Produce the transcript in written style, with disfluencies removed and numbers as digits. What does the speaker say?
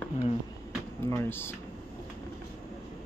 Nice.